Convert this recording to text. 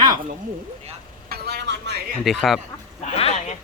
ขนมหมู สวัสดีครับ